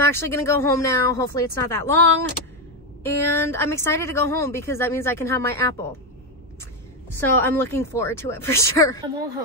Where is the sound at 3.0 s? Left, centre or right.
Centre.